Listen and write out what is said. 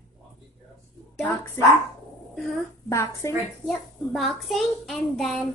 Boxing. Uh-huh. Boxing? Yep, boxing, and then.